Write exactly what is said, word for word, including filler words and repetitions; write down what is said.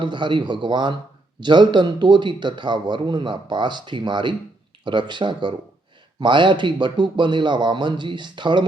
ધારી ભગવાન, જલતંતુઓથી તથા વરુણના પાશથી મારી રક્ષા કરો. માયાથી બટુક બનેલા વામનજી, સ્થળમાં.